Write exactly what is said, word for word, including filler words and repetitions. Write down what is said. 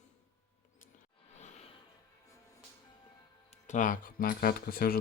Так, одна катка це вже.